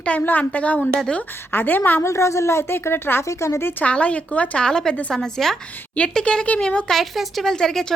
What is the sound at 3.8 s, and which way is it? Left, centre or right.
Speech, left.